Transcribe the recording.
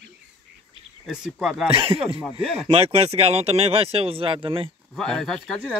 Esse quadrado aqui, ó, de madeira. Mas com esse galão também vai ser usado também. Vai ficar direto.